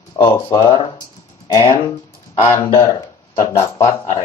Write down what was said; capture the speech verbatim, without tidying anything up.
Over and under terdapat area.